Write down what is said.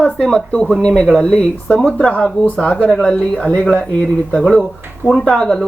ಅಮಾವಾಸ್ಯೆ ಮತ್ತು ಹುಣ್ಣಿಮೆಗಳಲ್ಲಿ ಸಮುದ್ರ ಹಾಗೂ ಸಾಗರಗಳಲ್ಲಿ ಅಲೆಗಳ ಏರಿಳಿತಗಳು ಉಂಟಾಗಲು.